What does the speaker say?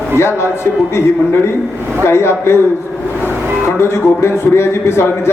या लालसेपोटी ही मंडळी काही आपले खंडोजी खोपडे, सूर्याजी पिसाळनी.